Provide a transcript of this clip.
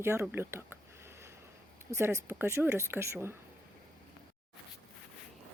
Я роблю так. Зараз покажу і розкажу.